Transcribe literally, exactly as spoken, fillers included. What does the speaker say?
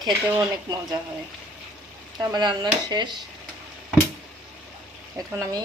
খেতেও অনেক মজা হয়। তো আমার রান্না শেষ, এখন আমি।